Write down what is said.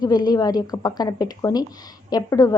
వెళ్ళి వారి యొక్క పక్కన పెట్టుకొని ఎప్పుడు.